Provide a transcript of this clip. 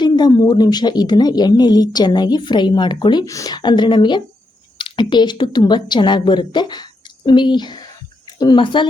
3 ನಿಮಿಷ ಇದನ್ನು ಎಣ್ಣೆಯಲ್ಲಿ ಚೆನ್ನಾಗಿ ಫ್ರೈ ಮಾಡ್ಕೊಳ್ಳಿ. ಅಂದರೆ ನಮಗೆ ಟೇಸ್ಟು ತುಂಬ ಚೆನ್ನಾಗಿ ಬರುತ್ತೆ. ಮಸಾಲೆ.